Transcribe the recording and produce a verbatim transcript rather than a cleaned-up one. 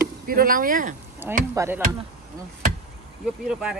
पिरो लाउँ यहाँ? होइन, भरे लाउन। यो पिरो पारे।